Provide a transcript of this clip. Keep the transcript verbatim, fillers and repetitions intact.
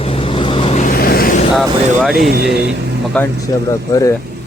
આ આપણી વાડી છે, મકાન છે આપણા ઘરે.